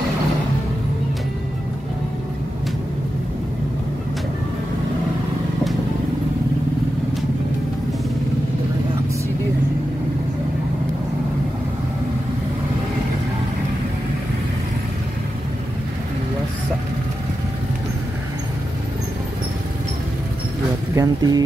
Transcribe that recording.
Bereaksi dia. Yuasa buat ganti.